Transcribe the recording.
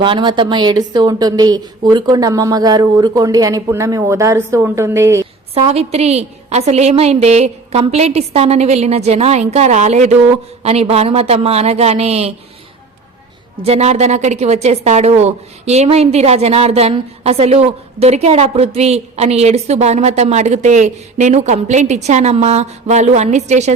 భానుమతమ్మ ఏడుస్తూ ఉంటుంది. ఊరుకోండి అమ్మమ్మ గారు, ఊరుకోండి అని పున్నమి ఓదారుస్తూ ఉంటుంది. సావిత్రి, అసలేమైందే? కంప్లైంట్ ఇస్తానని వెళ్ళిన జన ఇంకా రాలేదు అని భానుమతమ్మ అనగానే జనార్దన్ అక్కడికి వచ్చేస్తాడు. ఏమైందిరా జనార్దన్, అసలు దొరికాడా పృథ్వీ అని ఏడుస్తూ భానుమతమ్మ అడిగితే, నేను కంప్లైంట్ ఇచ్చానమ్మా, వాళ్ళు అన్ని స్టేషన్